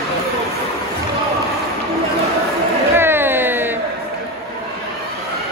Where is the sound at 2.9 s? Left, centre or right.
Centre.